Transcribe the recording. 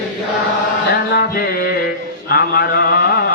নবী আমার।